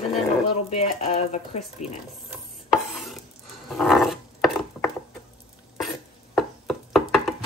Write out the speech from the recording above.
Giving them a little bit of a crispiness.